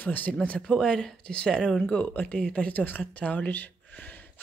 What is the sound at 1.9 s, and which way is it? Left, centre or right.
Speech, left.